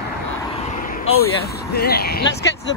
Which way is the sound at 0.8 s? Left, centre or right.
Left.